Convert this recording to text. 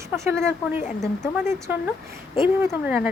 মশলাদার পনির একদম তোমাদের জন্য। এইভাবে তোমরা রান্না।